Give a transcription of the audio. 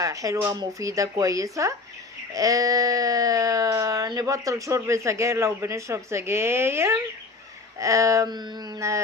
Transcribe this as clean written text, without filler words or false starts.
حلوة مفيدة كويسة. نبطل شرب سجاير لو بنشرب سجاير.